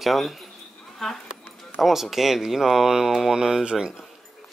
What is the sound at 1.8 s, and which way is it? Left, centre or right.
Speech, centre.